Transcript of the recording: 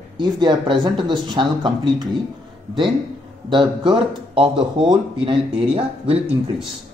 If they are present in this channel completely, then the girth of the whole penile area will increase.